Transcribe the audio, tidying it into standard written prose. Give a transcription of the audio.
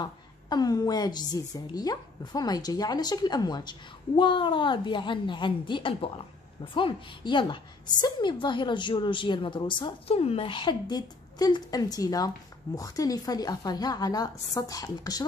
أمواج زلزالية، مفهوم؟ هي جاية على شكل أمواج. ورابعا عندي البؤرة، مفهوم؟ يلا سمي الظاهرة الجيولوجية المدروسة ثم حدد ثلاث أمثلة مختلفة لآثارها على سطح القشرة.